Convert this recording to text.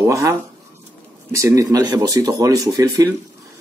بسنة ملح بسيطة خالص وفلفل.